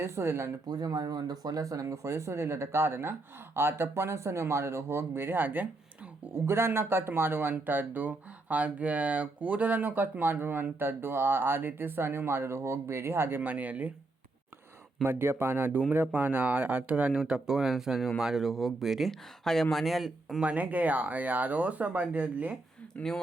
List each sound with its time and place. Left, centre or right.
0.0 s speech: right
0.8 s speech: right
6.3 s speech: right
15.0 s speech: right; by 20.4 s centre
20.4 s speech: right
23.0 s speech: left